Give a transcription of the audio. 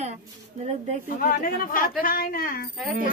দেখতে। ভাত খায় না।